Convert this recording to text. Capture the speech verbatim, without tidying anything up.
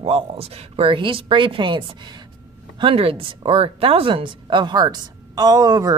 walls, where he spray paints hundreds or thousands of hearts all over.